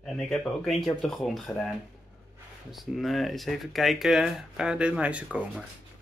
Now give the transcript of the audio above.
En ik heb er ook eentje op de grond gedaan. Dus dan eens even kijken waar de muizen komen.